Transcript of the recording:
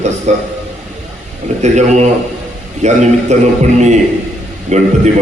असतात आणि त्याच्यामुळं या निमित्तानं पण मी गणपती.